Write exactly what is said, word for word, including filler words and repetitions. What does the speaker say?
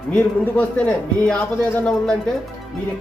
మీరు ముందుకు వస్తేనే, మీ ఆపద ఏదన్నా ఉందంటే మీరు.